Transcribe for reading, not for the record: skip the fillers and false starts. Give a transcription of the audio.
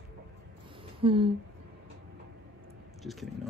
Just kidding, no.